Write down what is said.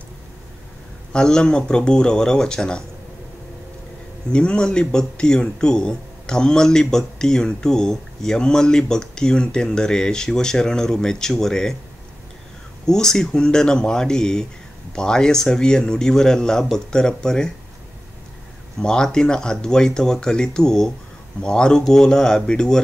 ಅಲ್ಲಮ ಪ್ರಭುರವರ ವಚನ. ನಿಮ್ಮಲ್ಲಿ ಭಕ್ತಿಯುಂಟು, ತಮ್ಮಲ್ಲಿ ಭಕ್ತಿಯುಂಟು, ಎಮ್ಮಲ್ಲಿ ಭಕ್ತಿಯುಂಟೆಂದರೆ ಶಿವಶರಣರು ಮೆಚ್ಚುವರೆ? ಹೂಸಿ ಹುಂಡನ ಮಾಡಿ ಬಾಯ ಸವಿಯ ನುಡಿವರೆಲ್ಲ ಭಕ್ತರಪ್ಪರೆ? ಮಾತಿನ ಅದ್ವೈತವ ಕಲಿತು ಮಾರುಗೋಲ ಬಿಡುವರ.